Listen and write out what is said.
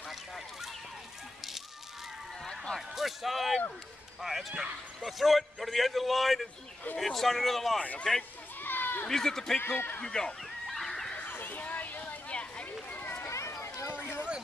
All right, first time. All right, that's good. Go through it, go to the end of the line, and start another line, okay? When he's at the pink hoop, you go.